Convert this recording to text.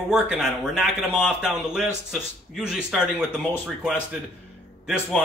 We're working on it. We're knocking them off down the list, so usually starting with the most requested. This one.